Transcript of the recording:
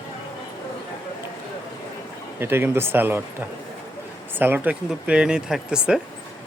এটা কিন্তু সালোয়ারটা কিন্তু প্লেনই থাকতেছে।